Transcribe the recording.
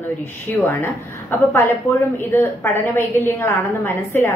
ഒരു ഇഷ്യൂ ആണ്. അപ്പൊ പലപ്പോഴും ഇത് പഠന വൈകല്യങ്ങളാണെന്ന് മനസ്സിലാ.